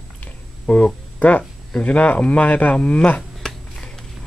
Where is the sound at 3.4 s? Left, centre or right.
Centre.